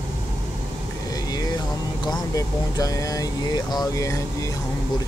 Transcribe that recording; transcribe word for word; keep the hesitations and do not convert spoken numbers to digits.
ये हम कहाँ पे पहुँच आए हैं? ये आ गए हैं जी हम बुर्ज।